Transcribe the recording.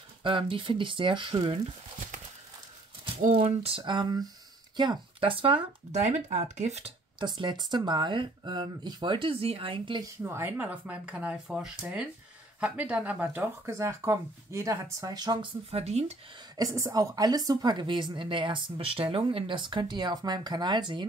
Die finde ich sehr schön. Und ja, das war Diamond Art Gift das letzte Mal. Ich wollte sie eigentlich nur einmal auf meinem Kanal vorstellen, hab mir dann aber doch gesagt, komm, jeder hat zwei Chancen verdient. Es ist auch alles super gewesen in der ersten Bestellung. Das könnt ihr auf meinem Kanal sehen.